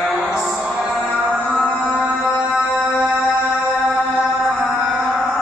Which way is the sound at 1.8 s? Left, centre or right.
Centre.